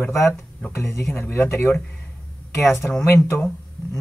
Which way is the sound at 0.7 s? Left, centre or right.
Left.